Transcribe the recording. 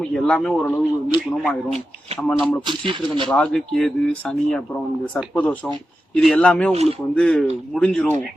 எல்லாமே ஓரளவு வந்து குணமாயிரும். நம்மளை பிடிச்சிட்டு இருக்க அந்த ராகு, கேது, சனி, அப்புறம் இந்த சர்ப்பதோஷம், இது எல்லாமே உங்களுக்கு வந்து முடிஞ்சிரும்.